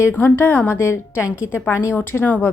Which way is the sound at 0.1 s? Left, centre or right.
Left.